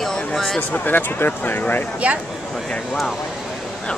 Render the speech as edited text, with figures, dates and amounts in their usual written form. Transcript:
The old one. That's what they're playing, right? Yep. Okay. Wow.